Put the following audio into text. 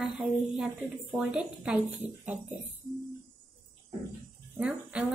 We have to fold it tightly like this. Now I'm